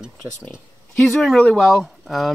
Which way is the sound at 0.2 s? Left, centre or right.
Right.